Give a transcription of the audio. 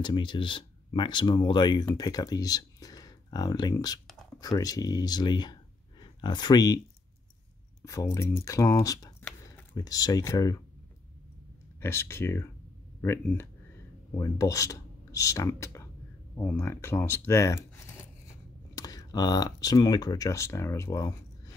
Centimeters maximum, although you can pick up these links pretty easily. Three folding clasp with Seiko SQ written or embossed, stamped on that clasp there. Some micro adjust there as well.